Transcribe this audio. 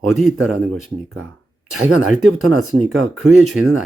어디 있다라는 것입니까? 자기가 날 때부터 났으니까 그의 죄는